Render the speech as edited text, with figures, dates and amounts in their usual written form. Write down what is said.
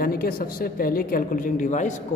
यानी कि सबसे पहले कैलकुलेटिंग डिवाइस।